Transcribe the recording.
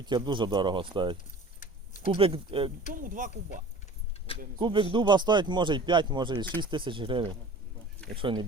Дуже дорого стоїть. Тому 2 куба. Кубик дуба стоїть може і 5, може і 6 тисяч гривень. Якщо не.